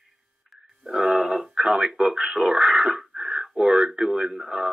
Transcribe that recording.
comic books or doing.